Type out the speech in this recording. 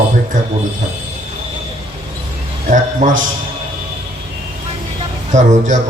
অপেক্ষা করে থাকে। এক মাস তার রোজা।